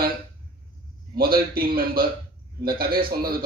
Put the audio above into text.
முதல் team member. இந்த கதையை சொன்னதுக்கு.